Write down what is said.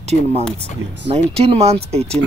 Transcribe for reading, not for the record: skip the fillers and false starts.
Months. Yes. 19 months, 18.